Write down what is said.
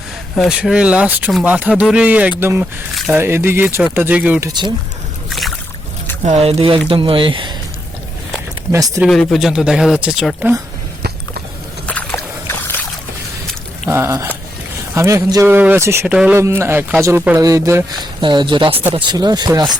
সেই লাস্ট মাথা ধরেই একদম এদিকে চরটা জেগে উঠেছে। এদিকে একদম ওই মেস্ত্রি বাড়ি পর্যন্ত দেখা যাচ্ছে চরটা। আমি এখন যে বরাবর আছি সেটা হলো কাজলপাড়াদের যে রাস্তাটা ছিল সেই রাস্তা।